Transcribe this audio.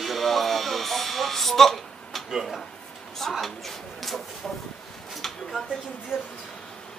Градус. 100! Да. Секундочку. Как таких держат?